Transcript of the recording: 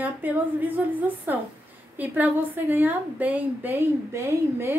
Pela visualização. E pra você ganhar bem, bem, bem mesmo.